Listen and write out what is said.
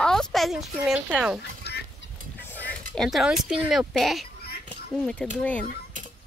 Olha os pezinhos de pimentão. Entrou um espinho no meu pé. Mas tá doendo.